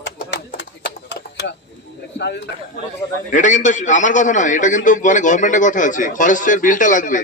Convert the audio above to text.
এটা কিন্তু আমার কথা নয়, এটা কিন্তু মানে গভর্নমেন্টের কথা আছে, ফরেস্টের বিলটা লাগবে।